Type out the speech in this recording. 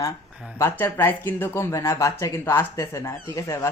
হ্যাঁ। বাচ্চার প্রাইস কিন্তু কমবে না, বাচ্চা কিন্তু আসতেছে না, ঠিক আছে?